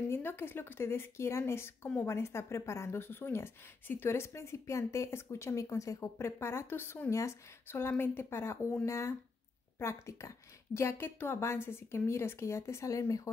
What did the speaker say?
Dependiendo qué es lo que ustedes quieran, es como van a estar preparando sus uñas. Si tú eres principiante, escucha mi consejo, prepara tus uñas solamente para una práctica. Ya que tú avances y que mires que ya te salen mejor.